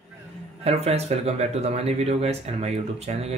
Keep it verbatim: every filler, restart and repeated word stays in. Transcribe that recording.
Hello friends, welcome back to the my new video guys and my YouTube channel guys.